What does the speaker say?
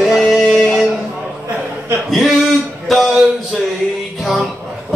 In, you dozy cunt.